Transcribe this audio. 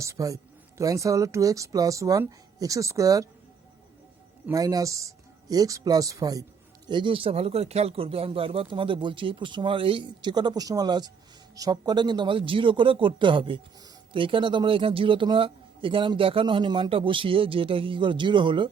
5। তো অ্যান্সার হলো 2x plus 1 x square minus x plus 5। এই জিনিসটা ভালো করে খেয়াল করবে। আমি বারবার তোমাদের বলছি, এই প্রশ্নমালা, এই যে কটা প্রশ্নমালা আছে সব কটা কিন্তু আমাদের জিরো করে করতে হবে। তো এখানে তোমরা এখানে জিরো, তোমরা এখানে আমি দেখানো হয়নি মানটা বসিয়ে যে এটা কী করে জিরো হলো।